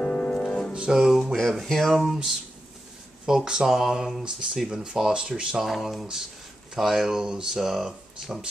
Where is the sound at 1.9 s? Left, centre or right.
Centre.